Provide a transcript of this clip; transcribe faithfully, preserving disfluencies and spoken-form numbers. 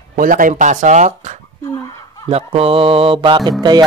Wala kayong pasok? No. Nako, bakit kaya?